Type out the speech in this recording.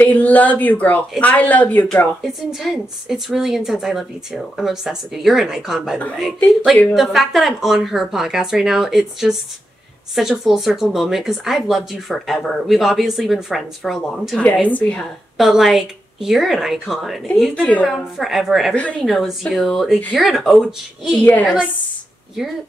They love you, girl. I love you, girl. It's intense. It's really intense. I love you too. I'm obsessed with you. You're an icon, by the way. Oh, thank you. The fact that I'm on her podcast right now, it's just such a full circle moment because I've loved you forever. We've obviously been friends for a long time. Yes, we have. But like, you're an icon. You've been Thank you. around forever. Everybody knows you. Like, you're an OG. Yes. You're